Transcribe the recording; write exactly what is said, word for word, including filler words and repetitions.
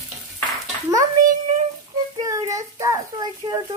Mummy needs to do this, that's why children.